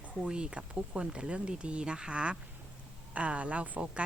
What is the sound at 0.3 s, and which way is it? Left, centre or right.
Speech, centre.